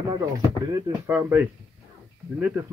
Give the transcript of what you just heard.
Naka, ndinete famba iyi. Ndinete.